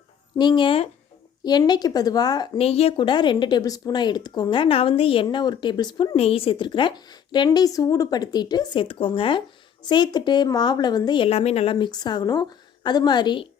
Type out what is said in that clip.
நீங்கள் எண்ணெய்க்கு பொதுவாக நெய்யை கூட 2 டேபிள் ஸ்பூனாக எடுத்துக்கோங்க. நான் வந்து எண்ணெய் 1 டேபிள் ஸ்பூன் நெய் சேர்த்துருக்குறேன். ரெண்டையும் சூடுபடுத்திட்டு சேர்த்துக்கோங்க. சேர்த்துட்டு மாவில் வந்து எல்லாமே நல்லா மிக்ஸ் ஆகணும். அது மாதிரி.